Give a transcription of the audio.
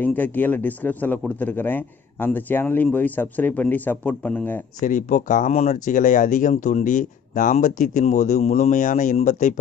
லிங்கை கீழே டிஸ்கிரிப்ஷனில் கொடுத்துருக்குறேன். அந்த சேனலையும் போய் சப்ஸ்கிரைப் பண்ணி சப்போர்ட் பண்ணுங்கள். சரி, இப்போது காம உணர்ச்சிகளை அதிகம் தூண்டி தாம்பத்தியத்தின் போது முழுமையான இன்பத்தை